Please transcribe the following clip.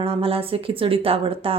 आम्हाला असे खिचडीत आवडतात.